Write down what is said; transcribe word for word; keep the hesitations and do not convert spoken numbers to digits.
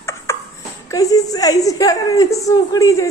कैसी ऐसी अगर सुखड़ी जैसी।